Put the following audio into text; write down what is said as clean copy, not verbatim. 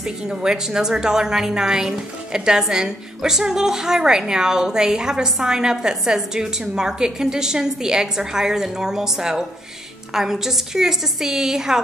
Speaking of which, and those are $1.99 a dozen, which are a little high right now. They have a sign up that says due to market conditions, the eggs are higher than normal, so I'm just curious to see how